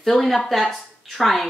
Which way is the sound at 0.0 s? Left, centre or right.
Centre.